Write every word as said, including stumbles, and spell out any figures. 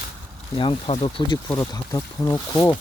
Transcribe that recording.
양파도 부직포로 다 덮어놓고.